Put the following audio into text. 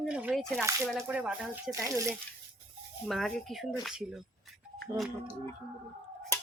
হয়েছে, রাত্রেবেলা করে বাঁধা হচ্ছে তাই, নইলে মা আগে কি সুন্দর ছিল। খুবই সুন্দর।